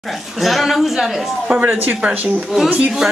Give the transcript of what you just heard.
Because I don't know whose that is. We're over to toothbrushing. Teeth.